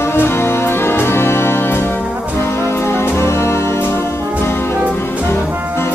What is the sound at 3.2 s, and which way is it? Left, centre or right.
Music, left.